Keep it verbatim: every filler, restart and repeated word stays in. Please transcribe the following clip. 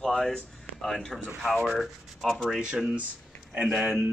Supplies uh, in terms of power operations, and then.